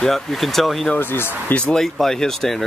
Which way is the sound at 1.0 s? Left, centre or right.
Left.